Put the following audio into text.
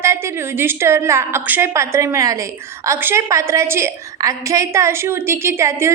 युधिष्ठिरला अक्षय पात्र मिळाले. अक्षय पात्राची आख्यायिका अशी होती की त्यातील.